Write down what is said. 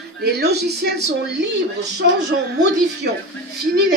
Les logiciels sont libres, changeons, modifions. Fini.